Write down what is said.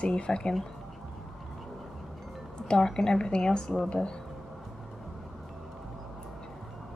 See if I can darken everything else a little bit.